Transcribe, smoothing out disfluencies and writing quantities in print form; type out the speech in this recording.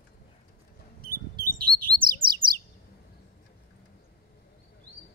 (no speech)